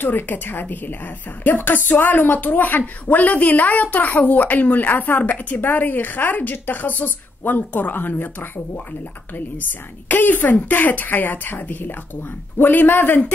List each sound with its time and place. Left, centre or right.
0.0 s a woman's voice: left